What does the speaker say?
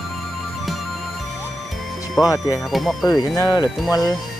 Chỉ có thì họ mua cứ thế nó là tôi mua.